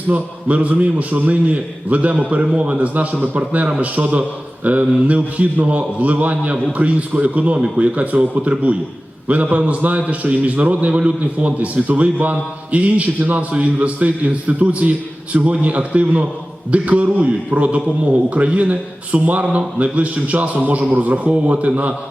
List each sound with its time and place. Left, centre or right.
0.1 s a man's voice: right